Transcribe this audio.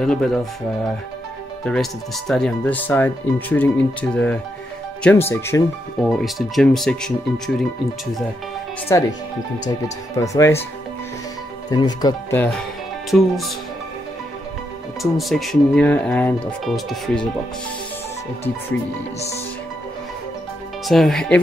Little bit of the rest of the study on this side intruding into the gym section, or is the gym section intruding into the study? You can take it both ways. Then we've got the tools, the tool section here, and of course the freezer box, a deep freeze. So every